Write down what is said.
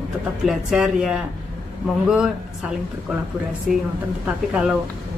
Tetap belajar ya, monggo saling berkolaborasi ngoten. Tetapi kalau